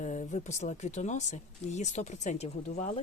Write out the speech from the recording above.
Випустила квітоноси, її 100% годували.